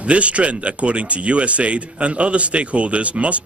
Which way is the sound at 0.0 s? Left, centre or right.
Right.